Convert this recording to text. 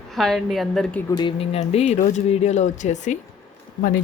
Hi అండి, అందరికీ good evening అండి. ఈరోజు వీడియోలో వచ్చేసి మన